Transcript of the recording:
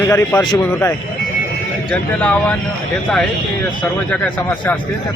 गुन्हेगारी पार्श्वभूमीवर काय? जनतेला आव्हान हेच आहे की सर्व ज्या काही समस्या असतील त्या.